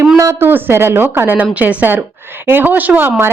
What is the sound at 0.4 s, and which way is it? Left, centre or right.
A woman's voice, right.